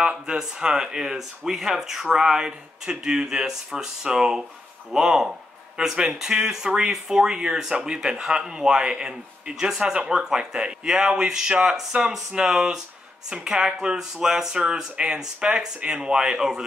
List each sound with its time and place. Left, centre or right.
0.0 s speech: right
11.9 s speech: right
12.4 s speech: centre